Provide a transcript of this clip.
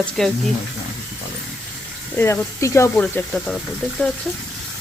আজকে আর কি। এই দেখো টিকাও পড়েছে একটা তার উপর, দেখতে পাচ্ছ?